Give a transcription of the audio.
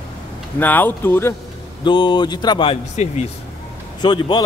Na altura de trabalho, de serviço. Show de bola?